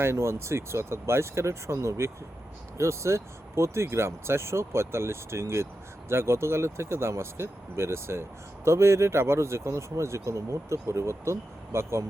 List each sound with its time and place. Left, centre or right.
0.0 s speech: right